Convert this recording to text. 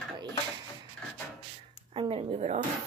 I'm gonna move it off.